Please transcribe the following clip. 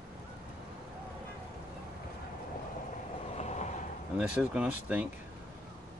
And this is going to stink.